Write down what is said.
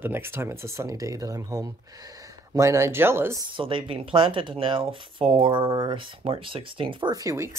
The next time it's a sunny day that I'm home. My Nigellas, so they've been planted now for March 16th for a few weeks.